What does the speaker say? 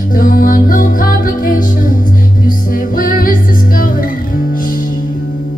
Don't want no complications. You say, where is this going? Shh.